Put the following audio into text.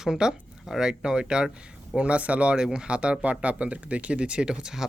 আর right now এটার ওড়না, সালোয়ার এবং হাতার পার্টটা আপনাদেরকে দেখিয়ে দিচ্ছি। এটা হচ্ছে।